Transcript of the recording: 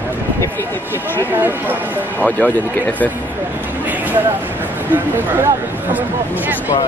Oye, di que FF.